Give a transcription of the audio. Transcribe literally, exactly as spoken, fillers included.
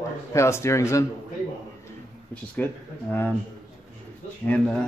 Power steering's in, which is good. Um, and uh,